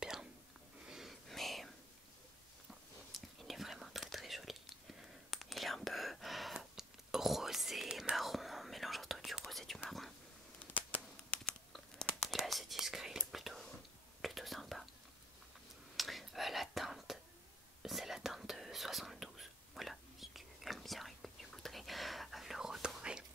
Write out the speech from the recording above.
Bien. Mais il est vraiment très très joli. Il est un peu rosé, marron, un mélange entre du rosé et du marron. Il est assez discret, il est plutôt, plutôt sympa. La teinte, c'est la teinte 72. Voilà, si tu aimes bien et que tu voudrais le retrouver.